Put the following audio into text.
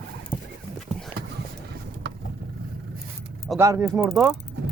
Ogarniesz, mordo?